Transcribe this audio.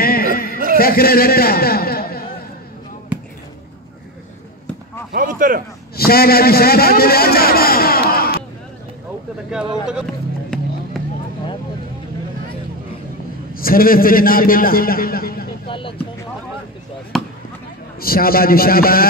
फखरे रट्टा। हाँ पुत्तर। शाबाश शाबाश शाबाश। सर्विस ते जनाब बिल्ला। शाबाश शाबाश।